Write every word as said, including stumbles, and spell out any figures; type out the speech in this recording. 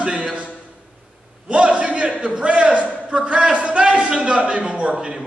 This, once you get depressed, procrastination doesn't even work anymore.